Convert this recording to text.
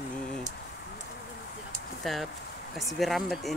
Ini kita kasih berambat ini.